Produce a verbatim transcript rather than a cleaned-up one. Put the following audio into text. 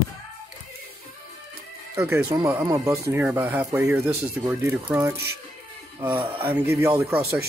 Okay, so I'm gonna, I'm gonna bust in here about halfway here. This is the Gordita Crunch. Uh, I haven't give you all the cross section.